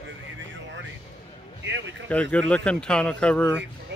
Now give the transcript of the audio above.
Got a good looking tonneau cover.